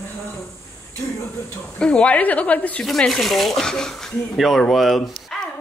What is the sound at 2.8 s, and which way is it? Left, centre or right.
Speech, centre.